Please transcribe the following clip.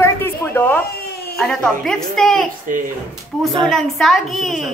Curtis Fudo. Ano to? Beef steak. Puso ng saging.